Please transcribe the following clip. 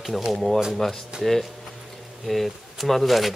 きの方も終わりまして、つまど台の。